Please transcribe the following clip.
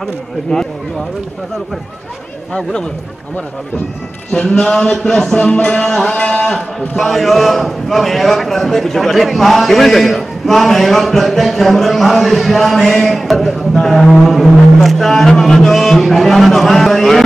త్వమేవ ప్రత్యక్షం బ్రహ్మ వదిష్యామి.